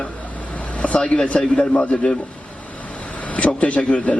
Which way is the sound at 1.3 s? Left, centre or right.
Left.